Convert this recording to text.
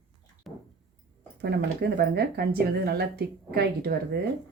இப்போ நம்மளுக்கு இந்த பாருங்கள், கஞ்சி வந்து நல்லா திக்காகிக்கிட்டு வருது.